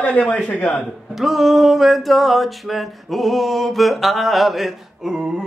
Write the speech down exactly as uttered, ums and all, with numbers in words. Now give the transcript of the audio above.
Olha a Alemanha chegando. Blumen Deutschland, über alles.